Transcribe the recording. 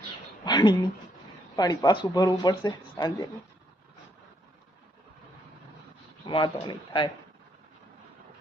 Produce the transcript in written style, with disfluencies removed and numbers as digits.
પાણીની. પાણી પાછું ભરવું પડશે સાંજે, વાંધો નહીં થાય.